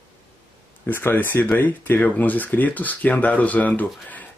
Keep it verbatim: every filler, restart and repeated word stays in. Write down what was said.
Esclarecido aí, teve alguns inscritos que andaram usando.